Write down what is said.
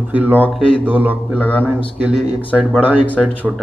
फिर लॉक है, ये दो लॉक पे लगाना है। उसके लिए एक साइड बड़ा है, एक साइड छोटा।